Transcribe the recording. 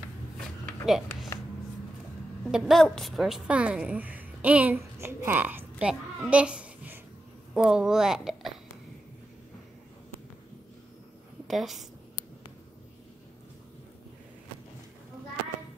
The boats were fun and fast, but this will let this.